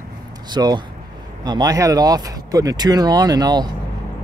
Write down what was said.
So I had it off, putting a tuner on, and I'll